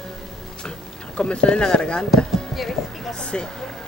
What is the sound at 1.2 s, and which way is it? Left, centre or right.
Speech, left.